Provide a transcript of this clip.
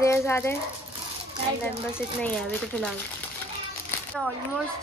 सारे। And then बस इतना ही है अभी तो फिलहाल। ऑलमोस्ट।